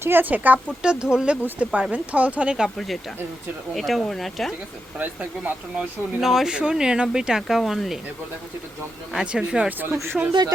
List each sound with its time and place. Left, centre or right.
0.0 s speech: right
2.6 s speech: centre
4.9 s speech: right
6.1 s speech: centre
9.1 s speech: centre
9.9 s speech: right